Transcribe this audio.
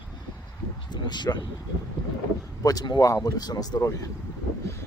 Тому що потім увага буде все на здоров'я.